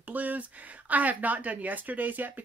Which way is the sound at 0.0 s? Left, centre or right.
Right.